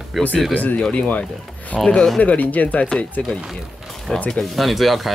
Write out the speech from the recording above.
不是不是，有另外的，那个零件在这个里面，在这个里面。那你这要开。